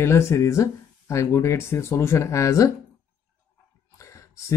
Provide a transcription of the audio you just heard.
Taylor series, I am going to get solution as.